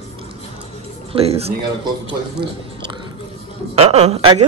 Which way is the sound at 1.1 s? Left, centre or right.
Right.